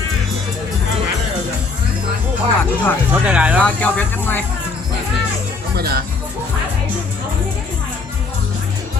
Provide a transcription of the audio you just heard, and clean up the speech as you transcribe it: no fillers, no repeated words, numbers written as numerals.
สุดยอดสุดยอด รสได้หลายแล้ว แก้วเพชรจังไหม ธรรมดา